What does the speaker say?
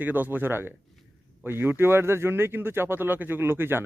থেকে 10 বছর আগে। ওই ইউটিউবারদের জন্যই কিন্তু চাপাতলাকে লোকে জানে।